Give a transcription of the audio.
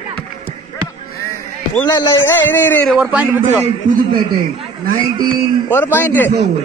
உள்ள இல்ல. ஏய் இரு இரு இரு, ஒரு பாயிண்ட் பிடிச்சிக்கோ. புதுப்பேட்டை 19 ஒரு பாயிண்ட்.